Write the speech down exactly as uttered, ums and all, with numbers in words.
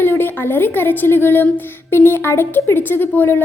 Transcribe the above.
അലറിക്കരച്ചിലുകളും പിന്നെ അടക്കി പിടിച്ചതുപോലുള്ള.